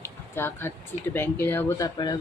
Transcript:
চা খাচ্ছি, একটু ব্যাংকে যাবো, তারপরে।